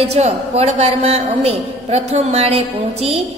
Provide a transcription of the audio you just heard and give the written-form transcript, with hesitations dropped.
જ પળવારમાં અમે પ્રથમ માળે પહોંચી.